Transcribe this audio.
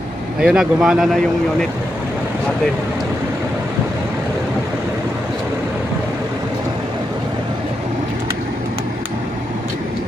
Ayun na, gumana na yung unit natin.